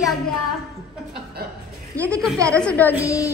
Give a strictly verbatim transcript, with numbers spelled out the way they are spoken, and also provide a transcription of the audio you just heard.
आ गया। ये देखो प्यारा सा डॉगी।